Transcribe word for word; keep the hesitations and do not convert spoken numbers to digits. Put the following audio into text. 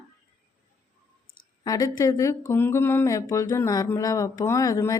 அடுத்தது குங்குமம் எப்பொழுதும் நார்மலாக வைப்போம். அது மாதிரி.